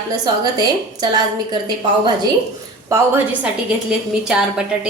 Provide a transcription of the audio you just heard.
आपलं स्वागत आहे. चला, आज मी करते पावभाजी. पावभाजीसाठी घेतलेत मी 4 बटाटे.